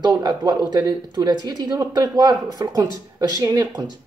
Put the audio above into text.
الأضواء الثلاثية تيديروا التريطوار في القنت. اش يعني القنت؟